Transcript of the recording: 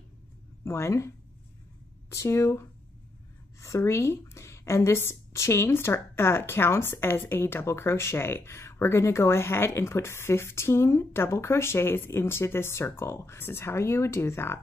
1, 2, 3, and this chain counts as a double crochet. We're going to go ahead and put 15 double crochets into this circle. This is how you would do that.